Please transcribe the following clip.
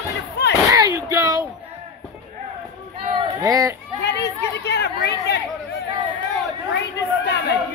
There you go. Yeah. Kenny's gonna get him right in the stomach.